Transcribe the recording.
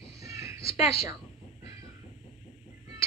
Special.